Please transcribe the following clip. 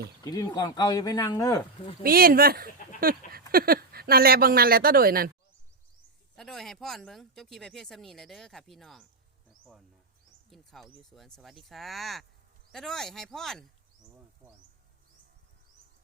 กินดินก่อนเก่าอย่าไปนั่งเด้อ ปีนไป นั่นแหละเบิ่งนั่นแหละตาโดยนั่น ตาโดยให้พรเบิ่งจบคลิปไปเพียงส่ำนี้แหละเด้อค่ะพี่น้อง ให้พรนะ กินข้าวอยู่สวนสวัสดีค่ะตาโดยให้พร โอ้ยพร